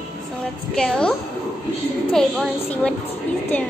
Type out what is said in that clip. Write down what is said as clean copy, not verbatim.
So let's go to the table and see what he's doing.